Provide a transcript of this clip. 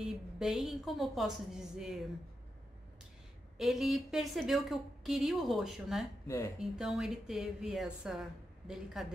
Bem, como eu posso dizer, ele percebeu que eu queria o roxo, né? É. Então ele teve essa delicadeza.